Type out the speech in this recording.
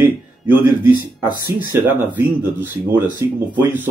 E onde ele disse: assim será na vinda do Senhor, assim como foi em